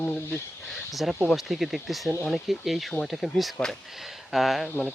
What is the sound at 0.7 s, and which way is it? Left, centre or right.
Speech, centre.